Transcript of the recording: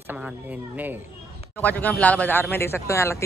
सामान लेने। तो आ चुके हैं फिलहाल बाजार में, देख सकते हो यहाँ लगती।